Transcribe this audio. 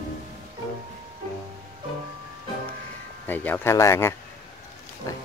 Này giảo Thái Lan ha. Đây.